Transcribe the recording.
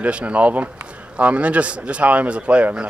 Conditioning all of them. And then just how I am as a player. I mean, I